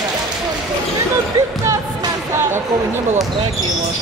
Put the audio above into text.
Минут 15 назад. Такого не было в браке и ложь.